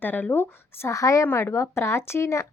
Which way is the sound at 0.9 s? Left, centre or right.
Left.